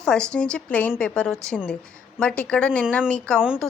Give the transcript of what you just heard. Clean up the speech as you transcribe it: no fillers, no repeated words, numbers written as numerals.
First నుంచి plain paper వచ్చింది. But ఇక్కడ నిన్న మీ కౌంట్.